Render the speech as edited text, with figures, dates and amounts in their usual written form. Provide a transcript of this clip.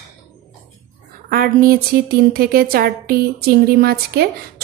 আর নিয়েছি 3 থেকে 4টি চিংড়ি মাছকে।